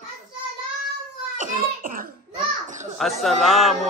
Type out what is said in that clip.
Assalamu.